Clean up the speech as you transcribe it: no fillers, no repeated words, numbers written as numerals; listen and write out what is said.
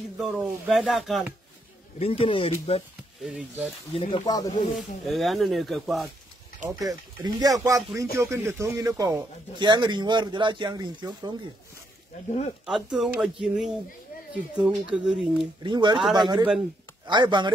Dhorou bɛ̈t akäl. Riny kënë ye ric bɛ̈t. Ric bɛ̈t. Yïn ke kuath ë. Ɣɛn në ke kuath. Okay, riny de kuath ku riny thiɔ̈k kën të thöŋ yïn kɔ̈u. Ciɛɛŋ riny wɛ̈ɛ̈r ku jɔl a ciɛɛŋ riny thiɔ̈k thöŋ kï. Athöŋ acïn riny cï thöŋ kekë riny. Riny wɛ̈ɛ̈r cï baŋ arëët. Ai baŋ arëët.